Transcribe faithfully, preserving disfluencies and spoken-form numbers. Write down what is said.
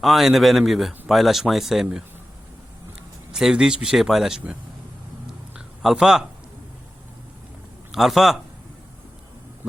Aynı benim gibi paylaşmayı sevmiyor. Sevdiği hiçbir şeyi paylaşmıyor. Alfa. Alfa.